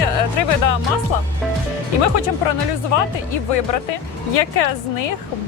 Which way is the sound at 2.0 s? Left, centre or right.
Left.